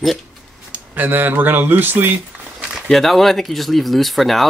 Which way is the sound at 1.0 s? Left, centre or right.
Right.